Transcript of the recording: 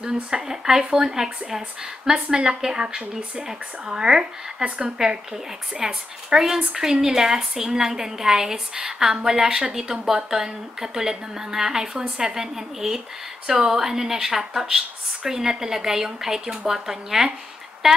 Dun sa iPhone XS, mas malaki actually si XR as compared kay XS. Pero yung screen nila, same lang din guys. Wala siya ditong button katulad ng mga iPhone 7 and 8. So, ano na siya, touch screen na talaga yung kahit yung button niya.